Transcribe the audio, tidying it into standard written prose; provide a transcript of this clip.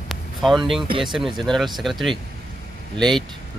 Founding TSF ni General Secretary late.